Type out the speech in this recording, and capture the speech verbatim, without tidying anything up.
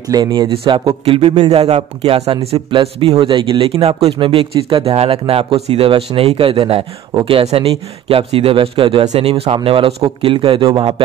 लेनी है, जिससे आपको किल भी मिल जाएगा, आपकी आसानी से प्लस भी हो जाएगी। लेकिन आपको इसमें भी एक चीज़ का ध्यान रखना है, आपको सीधे वेस्ट नहीं कर देना है। ओके, ऐसा नहीं कि आप सीधे वेस्ट कर दो, ऐसे नहीं सामने वाला उसको किल कर दो, वहाँ पे।